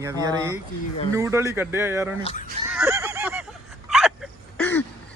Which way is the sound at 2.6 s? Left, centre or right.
Centre.